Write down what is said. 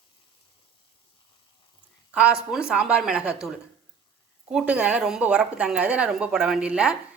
1/4 spoon sambar மிளகாத்தூள். கூட்டுங்கிறனால ரொம்ப உரப்பு தங்காது, நான் ரொம்ப போட வேண்டியில்லை.